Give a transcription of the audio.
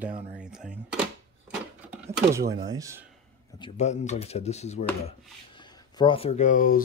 Down or anything. That feels really nice. Got your buttons. Like I said, this is where the frother goes.